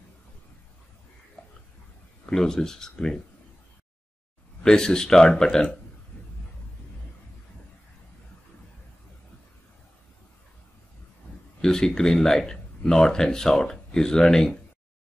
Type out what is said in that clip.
Close this screen. Press start button. You see green light, north and south is running.